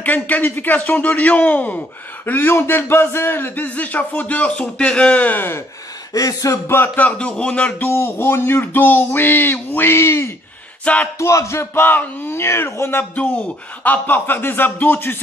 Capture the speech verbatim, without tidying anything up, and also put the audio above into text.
Une qualification de Lyon. Lyon del Basel, des échafaudeurs sur le terrain. Et ce bâtard de Ronaldo, Ronaldo, oui, oui. C'est à toi que je parle, nul Ronaldo. À part faire des abdos, tu sais.